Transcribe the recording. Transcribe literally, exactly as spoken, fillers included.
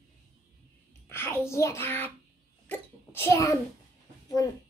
А я чем? Вон.